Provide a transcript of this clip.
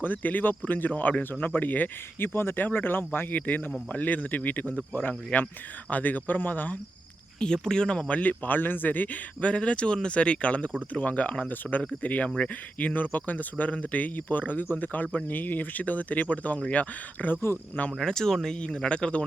வந்து தெளிவாக புரிஞ்சிடும் அப்படின்னு சொன்னபடியே இப்போ அந்த டேப்லெட்டெல்லாம் வாங்கிட்டு நம்ம மல்லி இருந்துட்டு வீட்டுக்கு வந்து போகிறாங்க இல்லையா. அதுக்கப்புறமா தான் எப்படியோ நம்ம மல்லி பால்லையும் சரி வேறு எதாச்சும் ஒன்று சரி கலந்து கொடுத்துருவாங்க. ஆனால் அந்த சுடருக்கு தெரியாமலே இன்னொரு பக்கம் இந்த சுடர் இருந்துட்டு இப்போ ரகுக்கு வந்து கால் பண்ணி விஷயத்தை வந்து தெரியப்படுத்துவாங்க இல்லையா. ரகு, நாம் நினச்சது ஒன்று, இங்கே நடக்கிறது ஒன்று.